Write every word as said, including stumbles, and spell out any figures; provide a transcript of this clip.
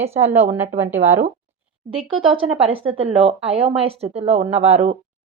విదేశాల్లో ఉన్నటువంటి వారు, దిక్కుతోచని పరిస్థితుల్లో అయోమయ స్థితుల్లో ఉన్నవారు.